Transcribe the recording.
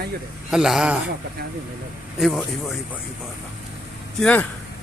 ရွတ်တယ် ဟုတ်လား။ ပဋ္ဌာန်းစဉ်လေးလို့ အေးပေါ့အေးပေါ့အေးပေါ့အေးပေါ့ကြည်လား။